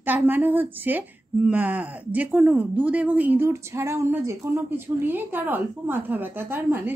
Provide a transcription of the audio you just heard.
তার মানে হচ্ছে যে কোনো দুধ এবং ইঁদুর ছাড়া অন্য যে কোনো কিছু নিয়ে তার অল্প মাথা ব্যথা। তার মানে